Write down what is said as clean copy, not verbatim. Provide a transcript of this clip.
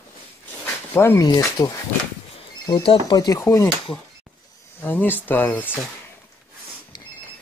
По месту. Вот так потихонечку они ставятся.